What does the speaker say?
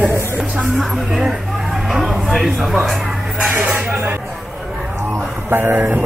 Play.